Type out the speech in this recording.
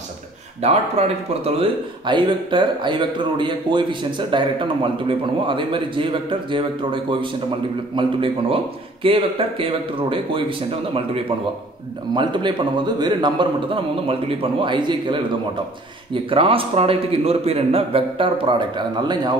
Dot product பொறுத்தளவு ஐ vector ஐ வெக்டருடைய கோஎஃபிஷியன்ஸை டைரெக்டாக நம்ம மல்டிப்ளை பண்ணுவோம். அதே மாதிரி J vector J வெக்டருடைய கோஎஃபிஷியன்ட்டை multiply பண்ணுவோம். K vector K வெக்டருடைய கோஎஃபிஷியன்ட்டை வந்து மல்டிப்ளை பண்ணுவோம். மல்டிப்ளை பண்ணும்போது வெறும் நம்பர் மட்டும் தான் நம்ம வந்து மல்டிப்ளை பண்ணுவோம், ஐஜேகேல எழுத மாட்டோம். இங்கே கிராஸ் ப்ராடக்ட்டுக்கு இன்னொரு பேர் என்ன? Vector product. அதை நல்லா ஞாபகம்.